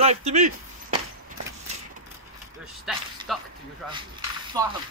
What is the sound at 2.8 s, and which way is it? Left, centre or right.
Speech, centre.